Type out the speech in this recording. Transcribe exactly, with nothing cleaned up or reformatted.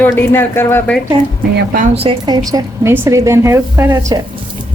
Dinner કરવા બેઠા, અહીંયા પાઉં શેકાય છે, મિશ્રીબેન હેલ્પ કરે છે.